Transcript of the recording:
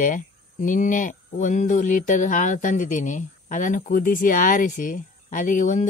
ನಿನ್ನೆ 1 ಲೀಟರ್ ಹಾಲು ತಂದಿದ್ದೀನಿ. ಅದನ್ನು ಕುದಿಸಿ ಆರಿಸಿ ಅದಕ್ಕೆ 1.